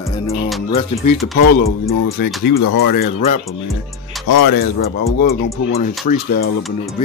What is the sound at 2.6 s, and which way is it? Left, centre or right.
Speech, left.